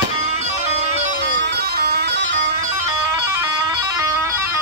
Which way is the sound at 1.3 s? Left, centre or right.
Right.